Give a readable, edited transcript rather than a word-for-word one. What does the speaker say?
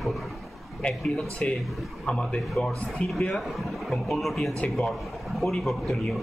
করব। একটি হচ্ছে আমাদের গড় স্থির ব্যয় এবং অন্যটি হচ্ছে গড় পরিবর্তনীয়।